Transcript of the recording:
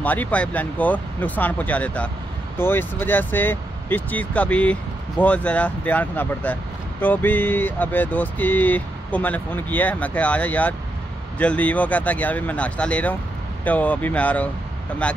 हमारी पाइपलाइन को नुकसान पहुंचा देता। तो इस वजह से इस चीज़ का भी बहुत ज़्यादा ध्यान रखना पड़ता है। तो अभी अब दोस्त की को मैंने फ़ोन किया है, मैं कहा आ जा यार जल्दी, वो कहता कि यार अभी मैं नाश्ता ले रहा हूँ तो अभी मैं आ रहा हूँ। तो मैं।